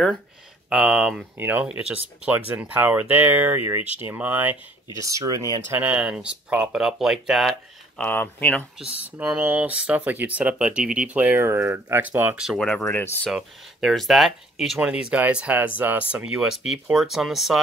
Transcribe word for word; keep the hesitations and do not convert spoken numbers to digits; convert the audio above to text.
Um, you know, it just plugs in power there, your H D M I, you just screw in the antenna and just prop it up like that. Um, you know, just normal stuff like you'd set up a D V D player or Xbox or whatever it is. So there's that. Each one of these guys has uh, some U S B ports on the side.